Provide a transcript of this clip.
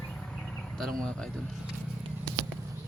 Talong mga ka-idol.